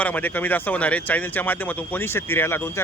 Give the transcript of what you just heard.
मध्ये कमी जास्त होणार आहे. चॅनलच्या माध्यमातून कोणी शेतकरी याला दोन चार.